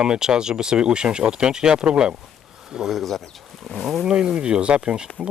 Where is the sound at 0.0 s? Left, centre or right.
Centre.